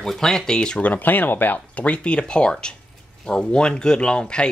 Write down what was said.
When we plant these, we're going to plant them about 3 feet apart, or one good long